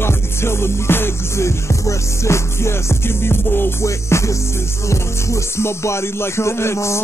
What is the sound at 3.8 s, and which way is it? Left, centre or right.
Music, left.